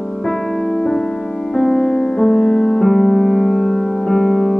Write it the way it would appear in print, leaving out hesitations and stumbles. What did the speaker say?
(no speech)